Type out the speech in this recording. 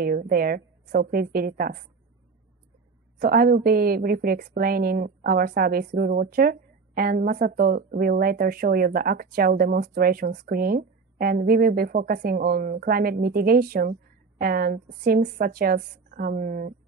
You there, so please visit us. So I will be briefly explaining our service RuleWatcher, and Masato will later show you the actual demonstration screen, and we will be focusing on climate mitigation and themes such as